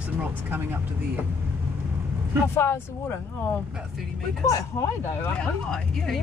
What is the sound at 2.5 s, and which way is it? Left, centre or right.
Speech, left.